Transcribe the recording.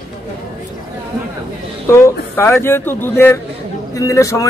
তো তারা যেহেতু দুধের 3 দিনের সময়।